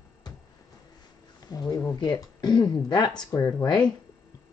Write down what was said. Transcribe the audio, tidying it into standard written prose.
And we will get that squared away.